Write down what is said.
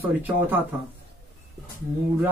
Sorry चौथा था।